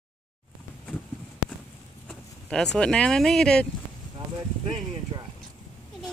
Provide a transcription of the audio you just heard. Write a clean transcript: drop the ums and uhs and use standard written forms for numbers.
That's what Nana needed. Now let Damien try.